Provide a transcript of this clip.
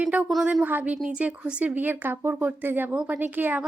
দিনটাও কোনোদিন ভাবিনি যে খুশির বিয়ের কাপড় করতে যাব, মানে কি আমার।